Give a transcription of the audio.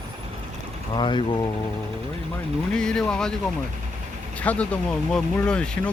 아이고, 뭐 눈이 이래 와가지고 뭐 차도도 뭐 물론 신호.